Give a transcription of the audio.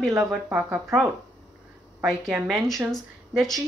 Beloved Paaka proud. Paikea mentions that she